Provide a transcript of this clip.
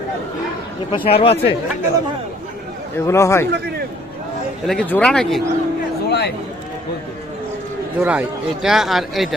এ পাশে আরো আছে, এগুলো হয়। এটা কি জোড়া নাকি? জোড়াই। জোড়াই, এটা আর এইটা।